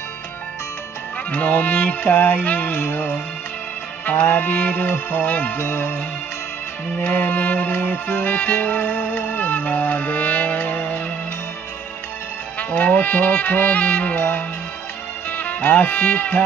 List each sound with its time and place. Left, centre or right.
1.3 s music: left
4.0 s music: left
7.0 s music: left
12.5 s music: left
15.2 s speech: left